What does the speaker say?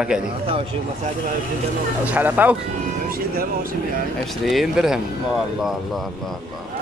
عليك. شحال عطاوك؟ 20 درهم. 20 درهم. الله الله الله الله.